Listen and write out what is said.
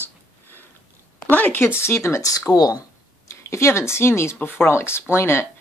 A lot of kids see them at school. If you haven't seen these before, I'll explain it.